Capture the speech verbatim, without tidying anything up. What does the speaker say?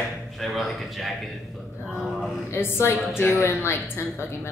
Should I wear like a jacket? Like, Um, it's like due in like ten fucking minutes.